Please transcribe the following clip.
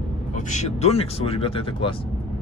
Вообще домик свой, ребята, это класс.